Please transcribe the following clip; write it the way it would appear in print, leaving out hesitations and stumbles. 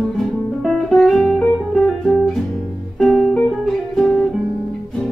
(no speech)